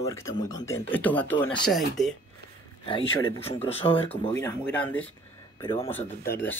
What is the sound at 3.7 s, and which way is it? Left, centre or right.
Speech, centre.